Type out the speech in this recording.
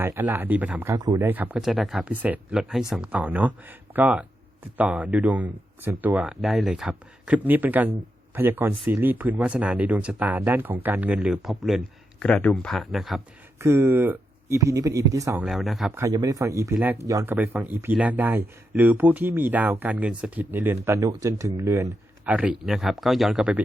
อลาอดีมาถามค่าครูได้ครับ ก็จะราคาพิเศษลดให้ 2 ต่อเนาะก็ติดต่อดูดวงส่วนตัวได้เลยครับ คลิปนี้เป็นการพยากรณ์ซีรีส์พื้นวาสนาในดวงชะตาด้านของการเงินหรือภพเรือนกระดุมพระนะครับ คือ EP นี้เป็น EP ที่ 2 แล้วนะครับ ใครยังไม่ได้ฟัง EP แรกย้อนกลับไปฟัง EP แรกได้ หรือผู้ที่มีดาวการเงินสถิตในเรือนตนุจนถึงเรือนอรินะครับ ก็ย้อนกลับไป